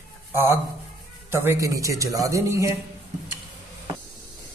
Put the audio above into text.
आग तवे के नीचे जला देनी है।